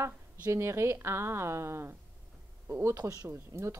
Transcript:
générer autre chose, une autre.